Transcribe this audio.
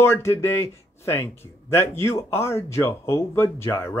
Lord, today, thank you that you are Jehovah Jireh.